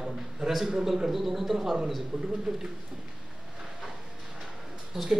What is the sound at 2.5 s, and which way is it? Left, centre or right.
Speech, right.